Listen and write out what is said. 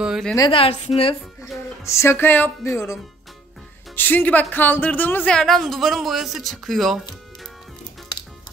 Böyle ne dersiniz? Şaka yapmıyorum. Çünkü bak kaldırdığımız yerden duvarın boyası çıkıyor.